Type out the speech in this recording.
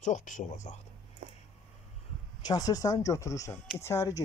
Çox pis olacaqdır. Kəsirsən, götürürsən. İçəri.